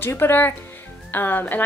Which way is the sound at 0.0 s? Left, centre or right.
Left.